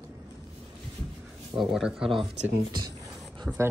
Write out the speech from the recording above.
The water cutoff didn't prevent.